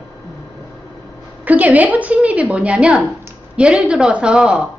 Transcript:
그게 외부 침입이 뭐냐면 예를 들어서.